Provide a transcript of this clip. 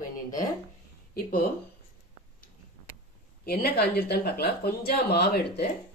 வேண்டிட்டு இப்போ எண்ணெய் காஞ்சிருத்தான்னு பார்க்கலாம். கொஞ்சம் மாவு எடுத்து.